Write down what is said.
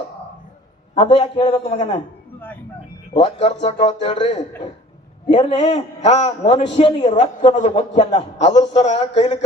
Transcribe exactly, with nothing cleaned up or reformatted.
ಅದು ಯಾಕೆ ಹೇಳ್ಬೇಕು ಮಗನ? ರೊಕ್ಕ ಖರ್ಚಾಕವ ಅಂತ ಹೇಳ್ರಿ. ಇರ್ಲಿ. ಹಾ. ಮನುಷ್ಯನಿಗೆ ರೊಕ್ಕ ಅನ್ನೋದು ಮುಖ್ಯ ಅಲ್ಲ. ಅದ್ರ ಸರ ಕೈಲಿ.